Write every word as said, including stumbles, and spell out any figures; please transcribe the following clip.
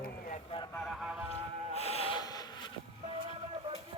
একবার মারহাবা।